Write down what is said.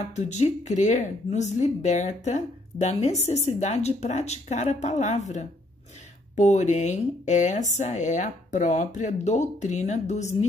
De crer nos liberta da necessidade de praticar a palavra. Porém, essa é a própria doutrina dos